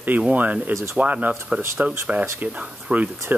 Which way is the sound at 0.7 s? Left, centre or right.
Right.